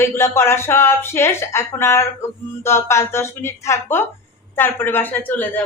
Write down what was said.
এগুলা করা সব শেষ, এখন আর 5-10 মিনিট থাকবো, তারপরে বাসায় চলে যাব।